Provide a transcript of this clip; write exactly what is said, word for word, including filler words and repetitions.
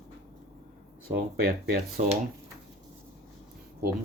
สองแปดแปดสอง ผม